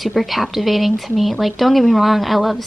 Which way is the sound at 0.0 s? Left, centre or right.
Centre.